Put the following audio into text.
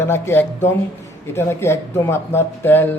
এটা নাকি একদম আপনার তেল।